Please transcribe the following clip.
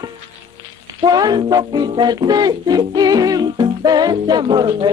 Cuánto quise desistir de ese amor.